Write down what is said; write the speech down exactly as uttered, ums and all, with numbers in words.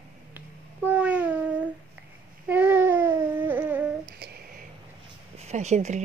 Fashion three.